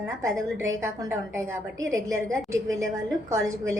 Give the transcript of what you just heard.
పెదవులు డ్రై కాకుండా ఉంటాయి కాబట్టి రెగ్యులర్గా ఇంటికి వెళ్ళే వాళ్ళు, కాలేజీకి వెళ్ళే.